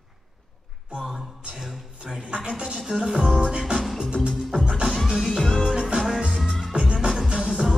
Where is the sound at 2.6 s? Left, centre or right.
Centre.